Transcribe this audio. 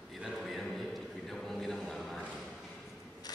Era tweyamye nti twidha kwongeramu amaani.